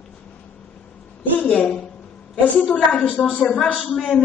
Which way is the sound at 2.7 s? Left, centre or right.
Centre.